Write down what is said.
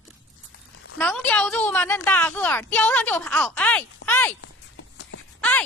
能叼住吗？那大个儿，叼上就跑！哎哎哎！